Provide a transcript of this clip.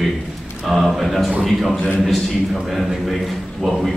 And that's where he comes in and his team come in and they make what we